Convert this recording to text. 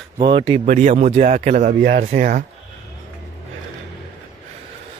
बहुत ही बढ़िया मुझे आके लगा बिहार से यहाँ।